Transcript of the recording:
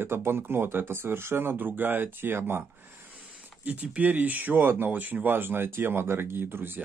Это банкнота, это совершенно другая тема. И теперь еще одна очень важная тема, дорогие друзья.